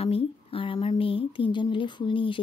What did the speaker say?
আমি আর আমার মেয়ে তিনজন মিলে ফুল নিয়ে এসেছি।